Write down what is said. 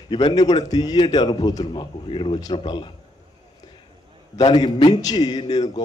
ఇవన్నీ కూడా తీయటి అనుభూతులు మాకు ఇక్కడ వచ్చినప్పుడల్లా. దానికి మించి నేను.